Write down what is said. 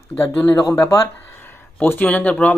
যার জন্য এরকম ব্যাপার। পশ্চিমা ঝঞ্ঝার প্রভাব।